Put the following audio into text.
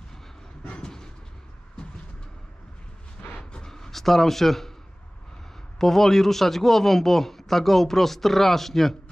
Staram się powoli ruszać głową, bo ta GoPro strasznie.